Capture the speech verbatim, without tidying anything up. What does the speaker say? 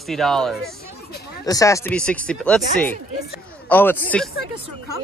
Dollars. This has to be sixty. Let's see. Oh, it's six.